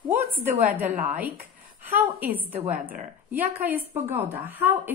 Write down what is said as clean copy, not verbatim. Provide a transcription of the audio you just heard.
What's the weather like? How is the weather? Jaka jest pogoda? How